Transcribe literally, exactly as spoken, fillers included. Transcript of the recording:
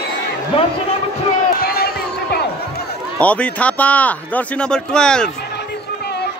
Jersey number twelve, penalty shootout. Abhi Thapa, jersey number twelve.